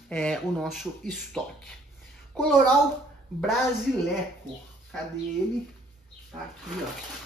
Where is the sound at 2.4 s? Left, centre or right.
Centre.